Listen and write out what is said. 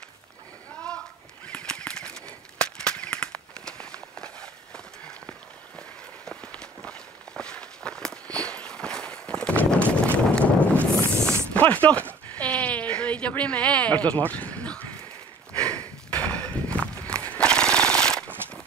Muerto! T'ho he dit jo primer. Els dos morts. No.